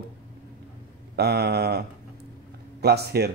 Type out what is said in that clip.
class here.